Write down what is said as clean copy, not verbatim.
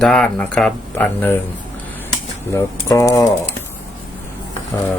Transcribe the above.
ด้านนะครับ อันหนึ่ง แล้วก็